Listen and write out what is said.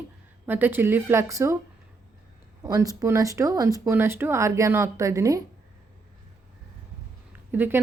ಮತ್ತು ಚಿಲ್ಲಿ ಫ್ಲಾಕ್ಸು ಒಂದು ಸ್ಪೂನಷ್ಟು, ಒಂದು ಸ್ಪೂನಷ್ಟು ಆರ್ಗ್ಯಾನೋ ಹಾಕ್ತಾಯಿದ್ದೀನಿ. ಇದಕ್ಕೆ.